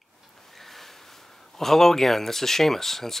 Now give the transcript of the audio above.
Well, hello again. This is Seamus, and